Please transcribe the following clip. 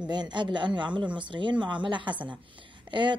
من أجل أن يعاملوا المصريين معاملة حسنة.